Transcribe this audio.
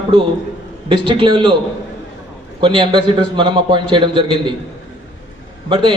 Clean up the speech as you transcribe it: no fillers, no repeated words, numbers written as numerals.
ఇప్పుడు డిస్ట్రిక్ట్ లెవెల్లో కొన్ని అంబాసిడర్స్ మనం అపాయింట్ చేయడం జరిగింది. But the